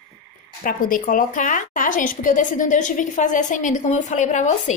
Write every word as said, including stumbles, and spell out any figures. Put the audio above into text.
Pra poder colocar, tá, gente? Porque o tecido não deu, eu tive que fazer essa emenda, como eu falei pra vocês.